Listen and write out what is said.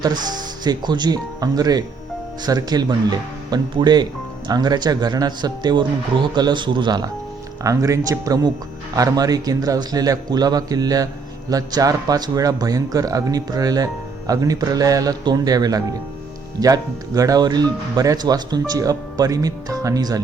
सेखोजी आंग्रे सरखेल बनले. पण पुढे आंग्र्याच्या घराण्यात सत्तेवरून गृहकलह सुरू झाला. आंग्रेंचे प्रमुख आरमारी केंद्र असलेल्या कुलाबा किल्ल्याला 4-5 वेळा भयंकर अग्निप्रलयाला तोंड द्यावे लागले. यात गडावरील बऱ्याच वास्तूंची अपरिमित हानी झाली.